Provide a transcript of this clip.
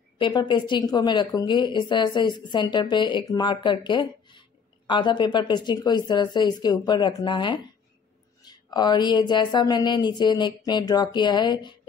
Paper pasting को मैं रखूँगी। इस तरह से इस सेंटर पे एक मार्क करके आधा पेपर पेस्टिंग को इस तरह से इसके ऊपर रखना है। और ये जैसा मैंने नीचे नेक में ड्रॉ किया है।